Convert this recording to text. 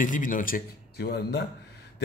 50 bin ölçek civarında.